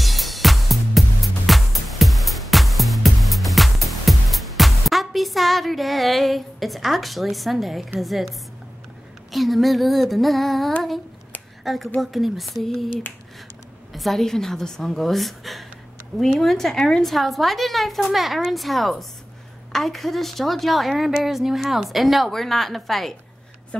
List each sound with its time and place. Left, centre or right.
0.0 s music: centre
8.0 s a woman's voice: centre
13.9 s a woman's voice: centre
23.7 s speech: centre